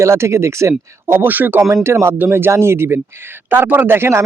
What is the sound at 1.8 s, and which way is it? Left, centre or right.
Speech, right.